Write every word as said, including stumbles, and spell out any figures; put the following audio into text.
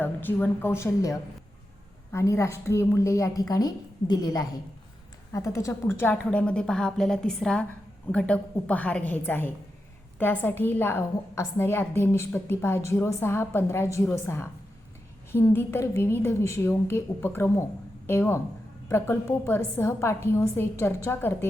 जीवन कौशल्य आणि राष्ट्रीय मूल्य या ठिकाणी दिलेलं आहे. आता त्याच्या पुढच्या आठवड्यामध्ये पहा, आपल्याला तिसरा घटक उपहार घ्यायचा आहे. त्यासाठी ला असणारी अध्ययन निष्पत्ती पहा, झिरो सहा पंधरा झिरो सहा. हिंदीतर विविध विषयों के उपक्रमों एवं प्रकल्पों पर सहपाठियों से चर्चा करते.